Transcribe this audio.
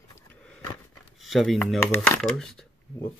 Chevy Nova first. Whoop.